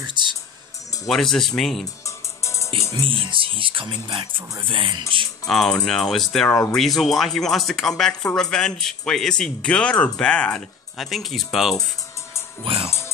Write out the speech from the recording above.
What does this mean? It means he's coming back for revenge. Oh no, is there a reason why he wants to come back for revenge? Wait, is he good or bad? I think he's both. Well,